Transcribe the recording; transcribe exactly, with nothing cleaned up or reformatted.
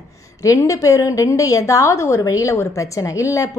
ரெண்டு பேரும் ரெண்டு ஏதாவது ஒரு வழியில் ஒரு பிரச்சனை இல்லை.